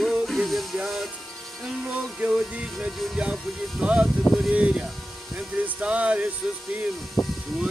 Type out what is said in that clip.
Loc de verdeață, în loc de odihnă de unde a fugit toată durerea, întristare și suspinul.